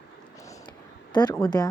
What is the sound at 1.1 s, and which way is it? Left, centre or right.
Speech, centre.